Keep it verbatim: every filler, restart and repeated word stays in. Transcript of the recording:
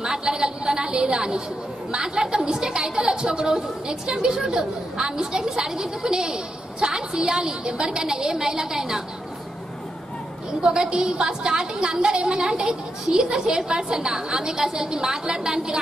మాట్లాడగలుగుతానా లేదా అనేసి. మాట్లాడితే మిస్టేక్ అయితే వచ్చి ఒక రోజు, next time we should ఆ మిస్టేక్ ని సరిదిద్దుకునే ఛాన్స్ ఇవ్వాలి ఎవరికైనా, ఏ మహిళకైనా. ఇంకొకటి, ఫస్ట్ స్టార్టింగ్ అందరు ఏమన్నా అంటే, she the chairperson, ఆమెకు అసలుకి మాట్లాడటానికి.